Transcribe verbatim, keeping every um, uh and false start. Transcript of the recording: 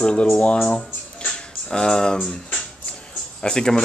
For a little while. Um, I think I'm gonna.